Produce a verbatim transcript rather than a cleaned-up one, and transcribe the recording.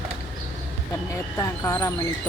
பாருங்க, எத்தனை காராமணி.